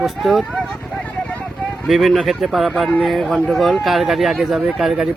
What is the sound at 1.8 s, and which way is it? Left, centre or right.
Speech, centre.